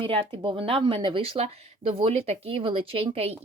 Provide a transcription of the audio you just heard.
Міряти, бо вона в мене вийшла доволі таки величенька.